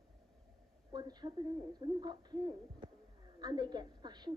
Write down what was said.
Well, the trouble is, when you've got kids and they get fashion.